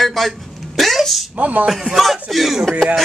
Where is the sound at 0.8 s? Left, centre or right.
Centre.